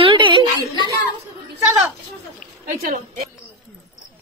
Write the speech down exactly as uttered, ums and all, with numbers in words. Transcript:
চলো। এই চলো।